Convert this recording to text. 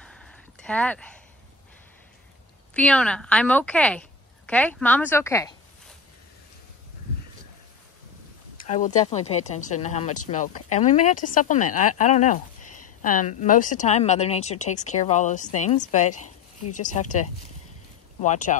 Tat. Fiona, I'm okay. Okay? Mama's okay. I will definitely pay attention to how much milk. And we may have to supplement. I don't know. Most of the time, Mother Nature takes care of all those things, but you just have to watch out.